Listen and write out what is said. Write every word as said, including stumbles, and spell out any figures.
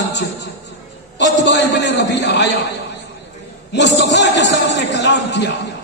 Utba इब्ने Rabia आया, मुस्तफ़ा के सामने कलाम किया।